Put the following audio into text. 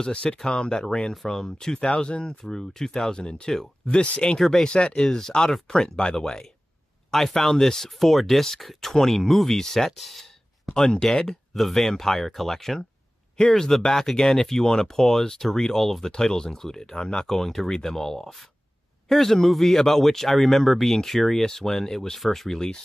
A sitcom that ran from 2000 through 2002. This Anchor Bay set is out of print, by the way. I found this 4-disc, 20 movie set, Undead, the Vampire Collection. Here's the back again if you want to pause to read all of the titles included. I'm not going to read them all off. Here's a movie about which I remember being curious when it was first released.